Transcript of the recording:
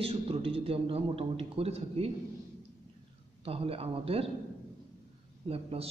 সূত্রটি যদি আমরা মোটামুটি করে থাকি, তাহলে আমাদের ল্যাপ্লাস।